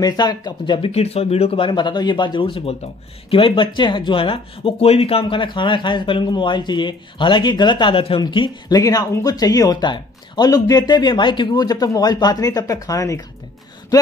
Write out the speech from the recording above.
हमेशा जब भी किड्स वीडियो के बारे में बताता हूँ ये बात जरूर से बोलता हूँ कि भाई बच्चे जो है ना वो कोई भी काम करना, खाना खाने से पहले उनको मोबाइल चाहिए। हालांकि ये गलत आदत है उनकी, लेकिन हाँ उनको चाहिए होता है और लोग देते भी हैं भाई, क्योंकि वो जब तक मोबाइल पाते नहीं तब तक खाना नहीं खाते। तो।